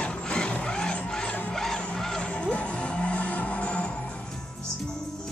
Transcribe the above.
(no speech)